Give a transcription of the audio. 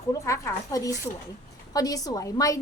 คุณลูกค้าขาพอดีสวย พอดีสวยไม่